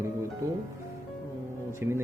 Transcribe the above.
그리고 또 재밌는.